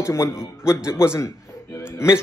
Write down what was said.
Wasn't Miss.